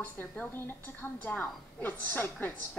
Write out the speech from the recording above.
Forced their building to come down. It's sacred space.